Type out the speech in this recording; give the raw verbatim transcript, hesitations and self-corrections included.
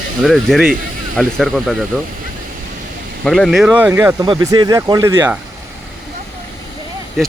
ಅಂದರೆ ಜರಿ ಅಲ್ಲಿ ಸೇರ್ಕೊತಾ ಇದೆ ಅದು. ಮಗಳೇ, ನೀರು ಹಂಗೆ ತುಂಬ ಬಿಸಿ ಇದೆಯಾ, ಕೋಲ್ಡ್ ಇದೆಯಾ? ಎಷ್ಟು?